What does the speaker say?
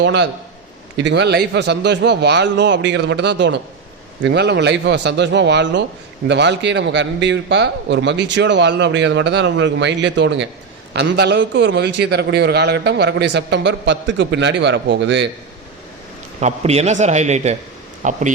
தோணாது. இதுக்கு மேலே லைஃப்பை சந்தோஷமாக வாழணும் அப்படிங்கிறது மட்டும்தான் தோணும். இதுக்கு மேலே நம்ம லைஃப்பை சந்தோஷமாக வாழணும், இந்த வாழ்க்கையை நம்ம கண்டிப்பாக ஒரு மகிழ்ச்சியோடு வாழணும் அப்படிங்கிறது மட்டும் தான் நம்மளுக்கு மைண்ட்லேயே தோணுங்க. அந்த அளவுக்கு ஒரு மகிழ்ச்சியை தரக்கூடிய ஒரு காலகட்டம் வரக்கூடிய செப்டம்பர் 10க்கு பின்னாடி வரப்போகுது. அப்படி என்ன சார் ஹைலைட்டு? அப்படி?